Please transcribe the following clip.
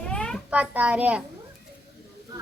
26.